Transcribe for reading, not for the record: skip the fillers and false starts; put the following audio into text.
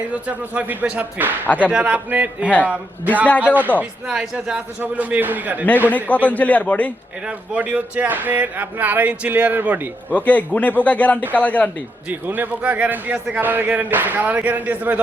হচ্ছে আপনার 6 feet by 7 fit. আচ্ছা, এটার আপনি হ্যাঁ, বিছনা আইসা কত? বিছনা আইসা যা আছে সব হলো মেহগনি কাঠের। মেহগনি কত ইঞ্চি লেয়ার বডি? এটার বডি হচ্ছে আপনার 2.5 ইঞ্চি লেয়ারের বডি। ওকে, গুনে পোকা guarantee, colour guarantee? জি, গুনে পোকা গ্যারান্টি আছে, কালারের গ্যারান্টি আছে, কালারের গ্যারান্টি আছে ভাই।